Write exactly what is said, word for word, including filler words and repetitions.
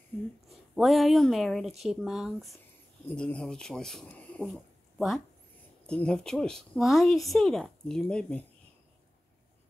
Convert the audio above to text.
Hmm? Why are you married, a chipmunks? Didn't have a choice. What? Didn't have a choice. Why you say that? You made me.